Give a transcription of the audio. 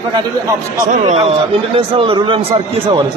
प्रकारले sir, international rule अनुसार के छ भने?